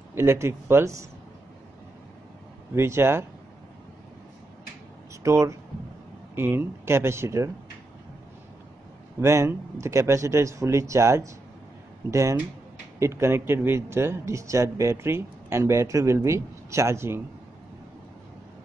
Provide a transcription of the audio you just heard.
Electric pulse which are stored in capacitor. When the capacitor is fully charged, then it connected with the discharge battery and battery will be charging.